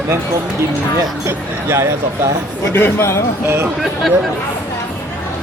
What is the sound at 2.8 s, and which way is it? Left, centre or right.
Speech, left.